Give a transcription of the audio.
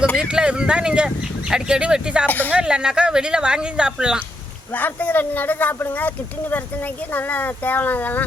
உங்கள் வீட்டில் இருந்தால் நீங்கள் அடிக்கடி வெட்டி சாப்பிடுங்க, இல்லைன்னாக்கா வெளியில் வாங்கி சாப்பிடலாம். வாரத்துக்கு 2 நட சாப்பிடுங்க. கிட்னி பிரச்சனைக்கு நல்லா தேவலாம் இதெல்லாம்.